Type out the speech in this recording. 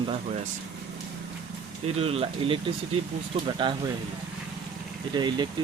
হৈ আছে। এইটো ইলেক্ট্ৰিচিটি পোষ্টটো বেকা হৈ আহিলে। এতিয়া।